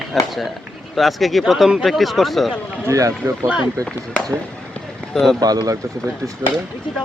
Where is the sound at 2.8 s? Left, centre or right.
Right.